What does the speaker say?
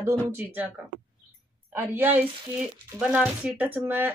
दोनों चीजा का। और या इसकी बनारसी टच में।